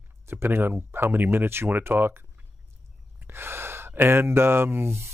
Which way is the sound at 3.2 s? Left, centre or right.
Right.